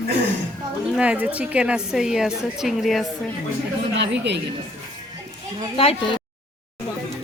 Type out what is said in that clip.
না, এই যে চিকেন আছে, ইয়ে আছে, চিংড়ি আছে। তাই তো।